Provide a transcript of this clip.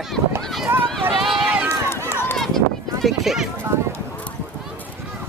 Free kick.